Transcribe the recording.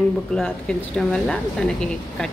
బుక్లో అతికించడం వల్ల తనకి.